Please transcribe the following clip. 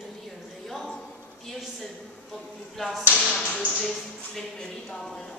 Të lirë dhe jo thjesht se po ju plas do të flet merita apo jo.